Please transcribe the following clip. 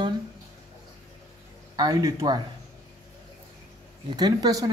À une étoile. Et quand une personne